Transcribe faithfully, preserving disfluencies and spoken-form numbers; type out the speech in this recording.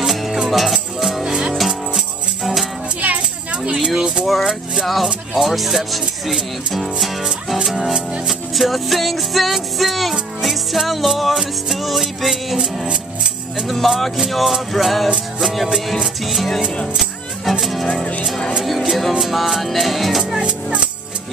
You can buy love. When you've worked out all reception seating. Till I sing, sing, sing, these ten Lord is still leaping, and the mark in your breast from your baby's teething. You give him my name.